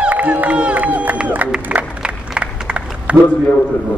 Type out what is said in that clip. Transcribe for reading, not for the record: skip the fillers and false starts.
Drodzy biało-czerwoni.